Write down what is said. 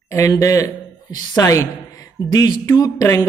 and side. These two triangle.